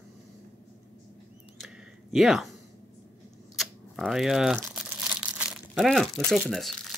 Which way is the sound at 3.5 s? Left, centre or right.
Centre.